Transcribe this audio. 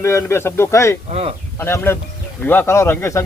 બે શબ્દો કહી અને એમને વિવાહ કરો રંગે સંગ.